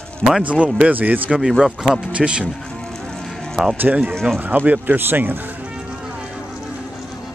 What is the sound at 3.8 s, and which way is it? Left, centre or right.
Speech, right.